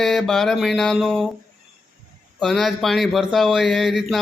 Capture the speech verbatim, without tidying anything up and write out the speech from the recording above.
બાર મહિનાનું અનાજ પાણી ભરતા હોય એ રીતના.